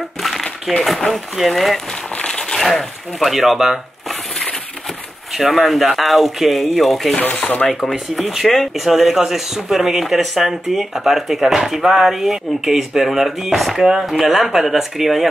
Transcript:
Che contiene un po' di roba. Ce la manda Aukey, ok, non so mai come si dice. E sono delle cose super mega interessanti. A parte cavetti vari, un case per un hard disk, una lampada da scrivania.